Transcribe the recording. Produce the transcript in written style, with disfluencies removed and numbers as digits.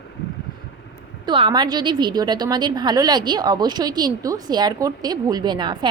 তো আমার যদি ভিডিওটা তোমাদের ভালো লাগে অবশ্যই কিন্তু শেয়ার করতে ভুলবে না।